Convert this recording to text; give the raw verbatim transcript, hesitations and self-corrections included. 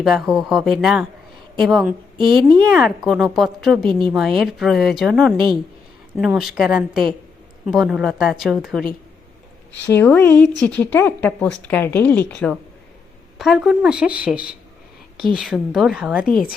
বিবাহ হবে না এবং এ নিয়ে আর কোনো পত্র বিনিময়ের প্রয়োজনও নেই। নমস্কারান্তে, বনলতা চৌধুরী। সেও এই চিঠিটা একটা পোস্টকার্ডেই লিখল। ফাল্গুন মাসের শেষ, কি সুন্দর হাওয়া দিয়েছে।